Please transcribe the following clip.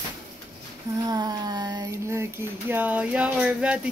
Hi, look at y'all. Y'all are about to